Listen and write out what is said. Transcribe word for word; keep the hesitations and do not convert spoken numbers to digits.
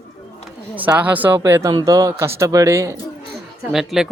సాహసోపేతంతో కష్టపడి మెట్లు.